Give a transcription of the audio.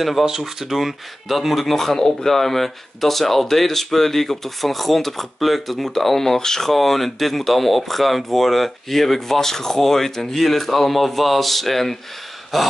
In de was hoef te doen. Dat moet ik nog gaan opruimen. Dat zijn al deze spullen die ik van de grond heb geplukt. Dat moet allemaal nog schoon en dit moet allemaal opgeruimd worden. Hier heb ik was gegooid en hier ligt allemaal was en...